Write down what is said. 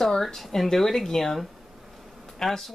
Start and do it again. I